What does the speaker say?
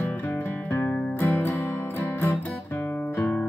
(no speech)